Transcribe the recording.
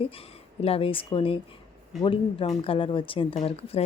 ఇలా వేసుకొని golden brown colour వచ్చేంత వరకు ఫ్రై.